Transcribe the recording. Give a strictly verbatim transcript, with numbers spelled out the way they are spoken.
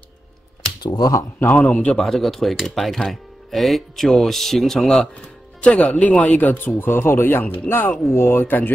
组合好，然后呢，我们就把这个腿给掰开，哎，就形成了这个另外一个组合后的样子。那我感觉。